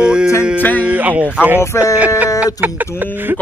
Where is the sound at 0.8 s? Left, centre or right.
Right.